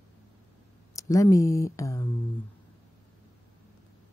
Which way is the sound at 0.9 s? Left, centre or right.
Centre.